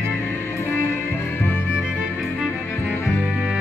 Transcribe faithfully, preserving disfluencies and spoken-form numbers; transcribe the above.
(no speech)